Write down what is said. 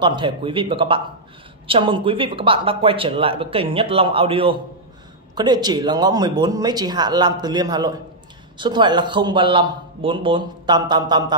Toàn thể quý vị và các bạn. Chào mừng quý vị và các bạn đã quay trở lại với kênh Nhất Long Audio. Có địa chỉ là ngõ 14 Mễ Trì Hạ, Nam Từ Liêm, Hà Nội. Số điện thoại là 035 44 8888.